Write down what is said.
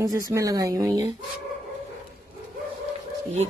इसमें लगाई हुई हैं। ये।